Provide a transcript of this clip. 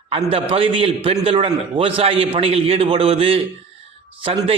அந்த பகுதியில் பெண்களுடன் விவசாய பணியில் ஈடுபடுவது, சந்தை.